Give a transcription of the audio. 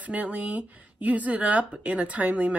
Definitely use it up in a timely manner.